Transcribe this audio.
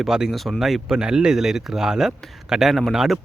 பார்த்தீங்கன்னு சொன்னால் இப்போ நல்ல இதில் இருக்கிறதால கட்டாயம் நம்ம நாடு.